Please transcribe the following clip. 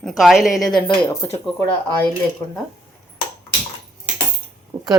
ఇంకా ఆయిల్ వేయలేదండి, ఒక్క చుక్క కూడా ఆయిల్ లేకుండా కుక్కర్.